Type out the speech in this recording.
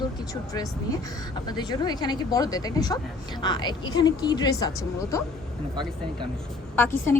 কিছু ড্রেস নিয়ে আপনাদের জন্য। এখানে কি বড়দের, তাই না সব? এখানে কি ড্রেস আছে মূলত? পাকিস্তানি কামিজ। পাকিস্তানি।